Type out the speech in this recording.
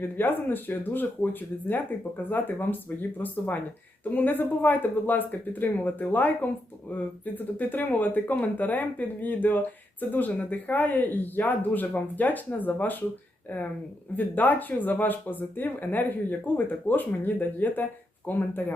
Відв'язано, що я дуже хочу відзняти і показати вам свої просування. Тому не забувайте, будь ласка, підтримувати лайком, підтримувати коментарем під відео. Це дуже надихає, і я дуже вам вдячна за вашу віддачу, за ваш позитив, енергію, яку ви також мені даєте в коментарях.